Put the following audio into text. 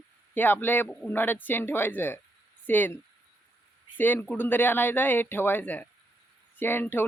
हे आपले उन्हाळ्यात शेण ठेवायचं. शेण शेण कुठून तरी आणायचं, हे ठेवायचं. शेण ठेवलं.